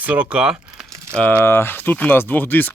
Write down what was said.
40. Тут у нас двохдиск.